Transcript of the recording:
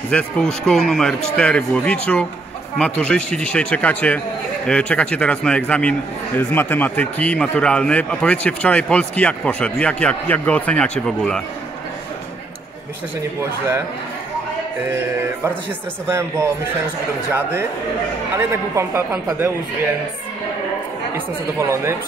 Zespół szkół numer 4 w Łowiczu. Maturzyści dzisiaj czekacie teraz na egzamin z matematyki maturalny. A powiedzcie, wczoraj polski jak poszedł? Jak go oceniacie w ogóle? Myślę, że nie było źle. Bardzo się stresowałem, bo myślałem, że będą dziady, ale jednak był pan Tadeusz, więc jestem zadowolony.